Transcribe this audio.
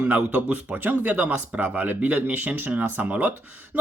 Na autobus, pociąg, wiadoma sprawa, ale bilet miesięczny na samolot? No.